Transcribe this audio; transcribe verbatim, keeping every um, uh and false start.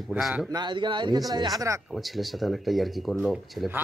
পড়েছিল, উনিই ছিলেন। আমার ছেলের সাথে অনেকটা ইয়ার্কি করলো, ছেলে।